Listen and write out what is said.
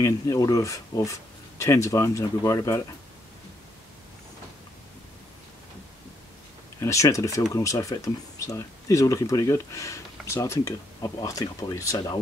In the order of tens of ohms, and I'll be worried about it. And the strength of the field can also affect them. So these are all looking pretty good. So I think I'll probably say the whole